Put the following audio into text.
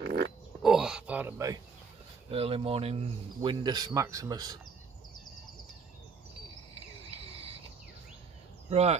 Oh, pardon me. Early morning Windus Maximus. Right,